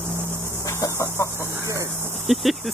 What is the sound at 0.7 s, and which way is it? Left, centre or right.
Chicken, left.